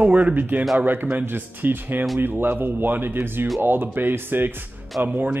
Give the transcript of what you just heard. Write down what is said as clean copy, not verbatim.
Where to begin, I recommend just Tiege Hanley level 1. It gives you all the basics, morning.